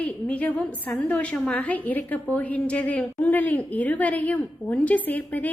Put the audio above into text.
மிகவும் சந்தோஷமாக இருக்க போகின்றது. உங்களின் இருவரையும் ஒன்று சேர்ப்பதே.